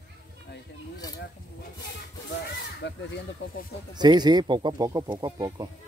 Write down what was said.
Ahí se mira ya cómo va creciendo poco a poco. Sí, sí, poco a poco, poco a poco.